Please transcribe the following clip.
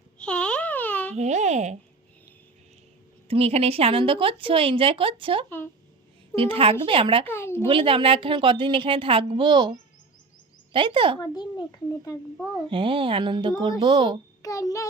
হ্যাঁ। হ্যাঁ, তুমি এখানে এসে আনন্দ করছো, এনজয় করছো? হ্যাঁ। তুমি থাকবে, আমরা বলে দাও আমরা এখানে কতদিন এখানে থাকবো, তাই তো? কদিন এখানে থাকবো? হ্যাঁ, আনন্দ করবো।